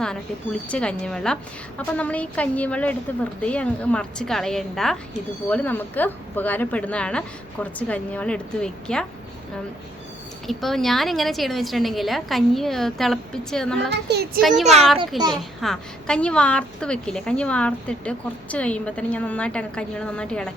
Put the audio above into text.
സാധനം പുളിച്ച കഞ്ഞിവെള്ളം. അപ്പം നമ്മൾ ഈ കഞ്ഞിവെള്ളം എടുത്ത് വെറുതെ അങ്ങ് മറിച്ച് കളയണ്ട, ഇതുപോലെ നമുക്ക് ഉപകാരപ്പെടുന്നതാണ്. കുറച്ച് കഞ്ഞിവെള്ളം എടുത്ത് വെക്കുക. ഇപ്പോൾ ഞാനെങ്ങനെ ചെയ്യണമെന്ന് വെച്ചിട്ടുണ്ടെങ്കിൽ കഞ്ഞി തിളപ്പിച്ച് നമ്മൾ കഞ്ഞി വാർക്കില്ലേ, കഞ്ഞി വാർത്ത് വെക്കില്ലേ, കഞ്ഞി വാർത്തിട്ട് കുറച്ച് കഴിയുമ്പോൾ തന്നെ ഞാൻ നന്നായിട്ട് കഞ്ഞിവെള്ളം നന്നായിട്ട് ഇളക്കി.